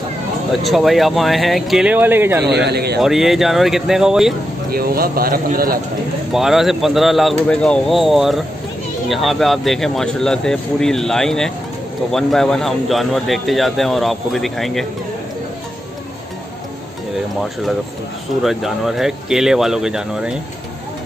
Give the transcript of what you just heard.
अच्छा भाई, हम आए हैं केले वाले के जानवर हैं। और ये जानवर कितने का होगा? ये होगा 12-15 लाख का। 12 से 15 लाख रुपए का होगा। और यहाँ पे आप देखें माशाल्लाह से पूरी लाइन है, तो one by one हम जानवर देखते जाते हैं और आपको भी दिखाएंगे। ये देखें माशाल्लाह से खूबसूरत जानवर है, केले वालों के जानवर हैं।